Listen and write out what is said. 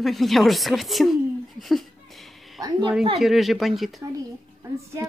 Меня уже схватил. Маленький рыжий бандит. Смотри, он сделал.